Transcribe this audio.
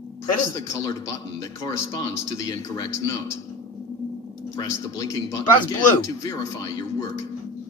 Press the colored button that corresponds to the incorrect note. Press the blinking button again to verify your work.